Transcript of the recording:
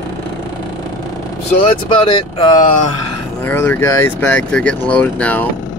So that's about it. Our other guys back there getting loaded now.